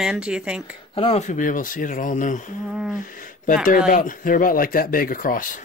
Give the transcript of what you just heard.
In, do you think? I don't know if you'll be able to see it at all, no. But they're about like that big across.